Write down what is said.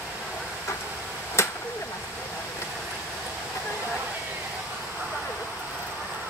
근데 맛있다.